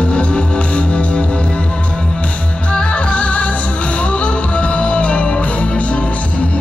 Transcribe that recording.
Our hearts were overgrown.